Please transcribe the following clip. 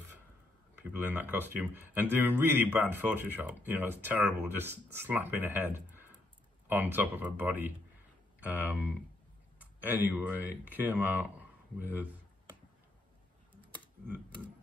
People in that costume and doing really bad Photoshop. You know, it's terrible, just slapping a head on top of a body. Anyway, came out with